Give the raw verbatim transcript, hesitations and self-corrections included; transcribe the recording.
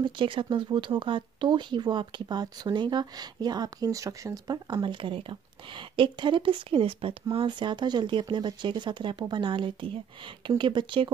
बच्चे के साथ मजबूत होगा तो ही वो आपकी बात सुनेगा या आपकी इंस्ट्रक्शंस पर अमल करेगा। एक थेरेपिस्ट की निस्बत माँ ज़्यादा जल्दी अपने बच्चे के साथ रैपो बना लेती है, क्योंकि बच्चे को।